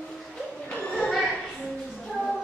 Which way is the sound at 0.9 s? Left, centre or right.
Centre.